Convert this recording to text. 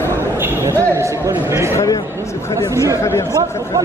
C'est très bien, c'est très bien, c'est très bien, c'est très très bien.